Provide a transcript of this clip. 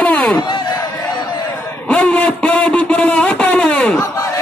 Long live committee ఆపాలి.